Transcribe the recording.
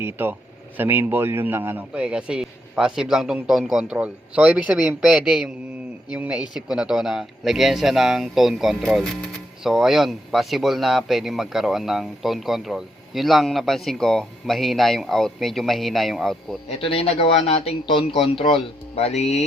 Dito sa main volume ng ano. Eh, kasi passive lang tong tone control. So ibig sabihin pwede yung naisip ko na to na lagyan siya ng tone control. So ayun, possible na pwedeng magkaroon ng tone control. Yun lang napansin ko, mahina yung out, medyo mahina yung output. Ito na yung nagawa nating tone control. Bali,